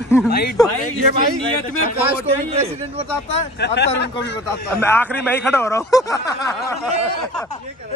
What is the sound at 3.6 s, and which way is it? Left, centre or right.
Speech, left.